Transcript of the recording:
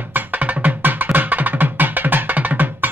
(no speech)